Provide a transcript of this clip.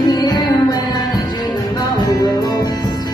Here when I need you the most.